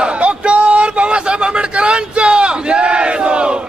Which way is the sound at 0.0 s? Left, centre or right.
Right.